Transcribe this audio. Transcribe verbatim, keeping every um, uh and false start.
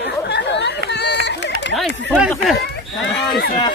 ナイスナイス。ナイス。